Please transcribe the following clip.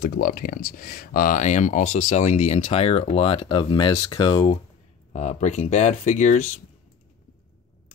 The gloved hands. I am also selling the entire lot of Mezco Breaking Bad figures.